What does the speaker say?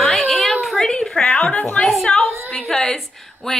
I am pretty proud of myself because when